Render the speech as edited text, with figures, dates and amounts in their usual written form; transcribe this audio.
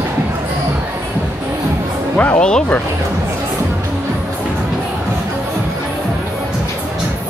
Wow, all over.